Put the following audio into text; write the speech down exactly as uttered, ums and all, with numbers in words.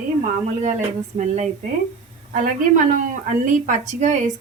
మామూలుగా లేదు స్మెల్ అయితే. అలాగే మనం అన్నీ పచ్చిగా వేసు.